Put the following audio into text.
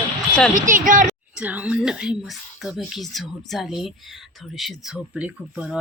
चल. चला मंडळी, मस्तपैकी झोप झाली, थोडीशी झोपली, खूप बरं.